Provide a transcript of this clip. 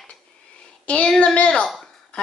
In the middle,